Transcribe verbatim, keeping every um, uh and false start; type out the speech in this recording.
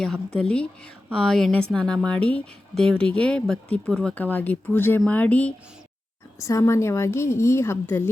ಹಬ್ಬದಲ್ಲಿ ಎಣ್ಣೆ ಸ್ನಾನ ಮಾಡಿ ದೇವರಿಗೆ ಭಕ್ತಿಪೂರ್ವಕವಾಗಿ ಪೂಜೆ ಮಾಡಿ, ಸಾಮಾನ್ಯವಾಗಿ ಈ ಹಬ್ಬದಲ್ಲಿ.